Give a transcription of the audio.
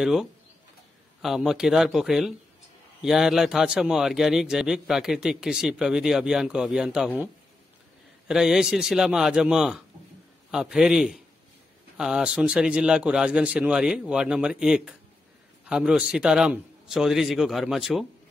म केदार पोखरेल। यहाँहरूलाई थाहा छ, म अर्ग्यानिक जैविक प्राकृतिक कृषि प्रविधि अभियानको अभियन्ता हुँ र यही सिलसिलामा आज म फेरि सुनसरी जिल्लाको राजगञ्ज सेनुवारी वार्ड नम्बर 1 हाम्रो सीताराम चौधरीजीको घरमा छु।